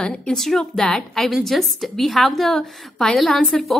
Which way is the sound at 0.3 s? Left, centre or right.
Centre.